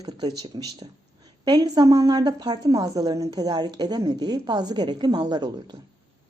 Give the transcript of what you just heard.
Kıtlığı çıkmıştı. Belli zamanlarda parti mağazalarının tedarik edemediği bazı gerekli mallar olurdu.